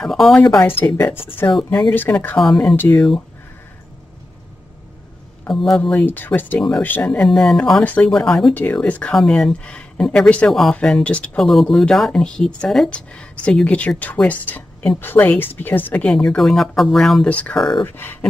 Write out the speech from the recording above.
Have all your bias tape bits. So now you're just going to come and do a lovely twisting motion. And then honestly, what I would do is come in and every so often just put a little glue dot and heat set it so you get your twist in place, because again, you're going up around this curve. And